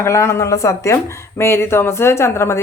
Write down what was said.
മകളാണെന്നുള്ള സത്യം Mary Thomas Chandramathi.